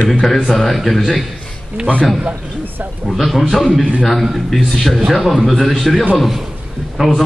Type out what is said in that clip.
Karahisar'a gelecek. Bakın burada konuşalım, yani bir şey yapalım, öz eleştiri yapalım. Ha o zaman.